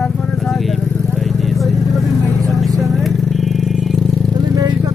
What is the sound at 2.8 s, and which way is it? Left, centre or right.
Vehicle, centre.